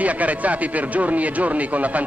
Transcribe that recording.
Accarezzati per giorni e giorni con la fantasia.